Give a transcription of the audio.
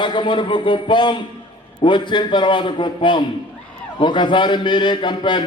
రాకమునుపు కుప్పం, వచ్చిన తర్వాత కుప్పం, ఒకసారి మీరే కంపేర్.